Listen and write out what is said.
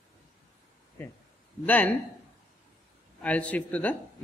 Okay. Then I'll shift to the